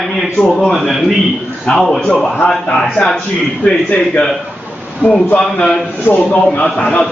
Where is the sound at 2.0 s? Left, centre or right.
Centre.